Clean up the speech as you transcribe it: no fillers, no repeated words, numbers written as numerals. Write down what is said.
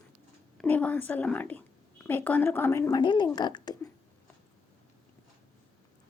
ನೀವು ಒಂದ್ಸಲ ಮಾಡಿ. ಬೇಕು ಅಂದರೆ ಕಾಮೆಂಟ್ ಮಾಡಿ, ಲಿಂಕ್ ಹಾಕ್ತೀನಿ.